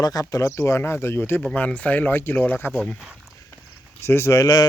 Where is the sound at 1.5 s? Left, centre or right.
Left.